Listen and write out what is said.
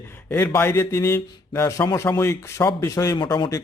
এর বাইরে তিনি সমসাময়িক সব বিষয়ে মোটামুটি।